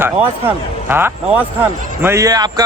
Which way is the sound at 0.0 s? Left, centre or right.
Centre.